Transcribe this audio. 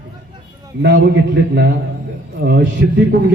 नावं घेतलेत ना, सिद्धी कुंडे.